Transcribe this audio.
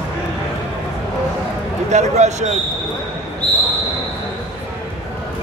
Keep that aggression.